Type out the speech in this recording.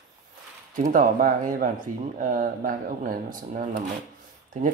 Chứng tỏ ba cái bàn phím, ba cái ốc này nó sẽ nằm ở thứ nhất.